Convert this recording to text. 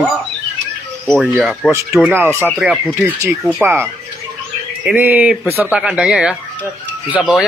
Oh iya, Bos Donald Satria Budi Cikupa. Ini beserta kandangnya ya. Bisa bawanya.